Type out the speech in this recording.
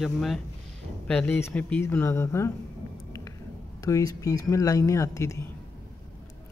जब मैं पहले इसमें पीस बनाता था तो इस पीस में लाइनें आती थी।